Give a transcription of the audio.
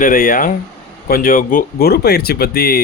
ஐயா, கொஞ்சம் குரு பயிற்சி பற்றி.